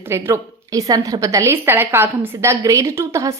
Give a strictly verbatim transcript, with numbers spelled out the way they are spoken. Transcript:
ಇದ್ರು. ಈ ಸಂದರ್ಭದಲ್ಲಿ ಸ್ಥಳಕ್ಕಾಗಮಿಸಿದ ಗ್ರೇಡ್ ಟು.